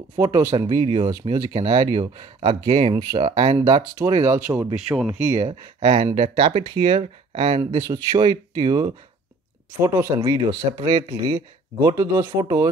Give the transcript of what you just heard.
photos and videos, music and audio, games, and that storage also would be shown here. And tap it here, and this would show it to you, photos and videos separately. Go to those photos.